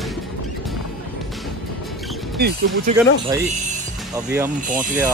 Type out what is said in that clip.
तो पूछेगा ना भाई। अभी हम पहुंच गए।